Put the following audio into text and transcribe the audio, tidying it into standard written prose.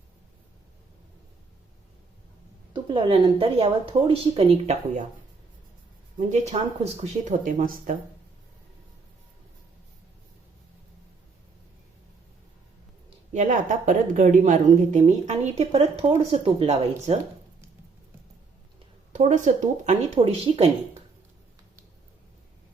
तूप लावल्यानंतर यावर थोडीशी कणिक टाकूया, म्हणजे छान खुसखुशीत होते मस्त. याला आता परत घडी मारून घेते मी आणि इथे परत थोडंसं तूप लावायचं, थोडंसं तूप आणि थोडीशी कणिक.